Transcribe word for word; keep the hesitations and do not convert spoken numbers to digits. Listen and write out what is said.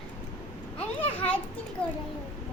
আমি হাতি ঘোড়ায়।